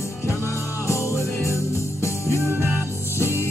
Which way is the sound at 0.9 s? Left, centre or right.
Left.